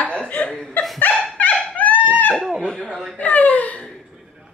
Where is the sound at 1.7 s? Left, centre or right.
Left.